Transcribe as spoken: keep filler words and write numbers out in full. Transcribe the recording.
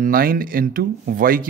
Nine into Y की।